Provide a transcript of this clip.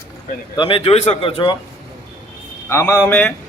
તમે જોઈ શકો છો, આમાં અમે.